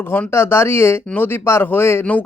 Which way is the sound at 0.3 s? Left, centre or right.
Left.